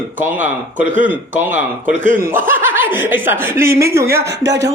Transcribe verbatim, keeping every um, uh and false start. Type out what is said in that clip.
คลองอ่างคนละครึ่งคลองอ่างคนละครึ่ง ไอสัตว์รีมิกอยู่เงี้ยได้ทั้ง